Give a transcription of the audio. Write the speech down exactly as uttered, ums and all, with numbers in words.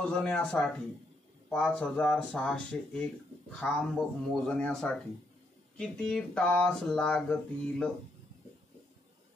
मोजण्यासाठी, पाच हजार सहाशे एक खांब मोजण्यासाठी किती तास लागतील?